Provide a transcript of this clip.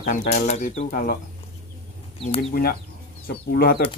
Makan pelet itu kalau mungkin punya 10 atau